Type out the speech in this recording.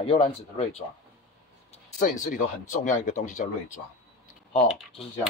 幽兰子的锐爪，摄影师里头很重要一个东西叫锐爪，哦，就是这样。